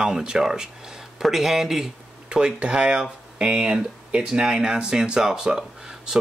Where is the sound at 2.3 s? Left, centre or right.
Centre.